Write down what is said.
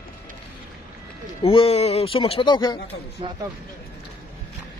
وسومك عطاوك؟ ما عطاوش.